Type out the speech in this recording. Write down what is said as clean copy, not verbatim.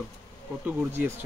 কত গর্জিয়াস।